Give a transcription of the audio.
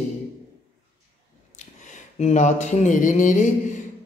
নথ নেড়ে নেড়ে।